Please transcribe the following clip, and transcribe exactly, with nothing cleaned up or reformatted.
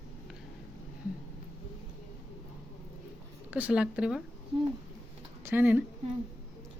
कसं लागतं रे बा? छान आहे ना?